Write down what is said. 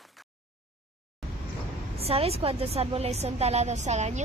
¿Sabes cuántos árboles son talados al año?